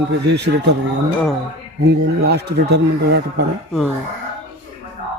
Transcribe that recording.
చేసి రిటైర్ అయ్యాను. Ongole last retirement Vetapalem.